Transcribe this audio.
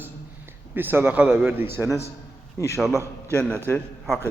Bir sadaka da verdiyseniz inşallah cenneti hak.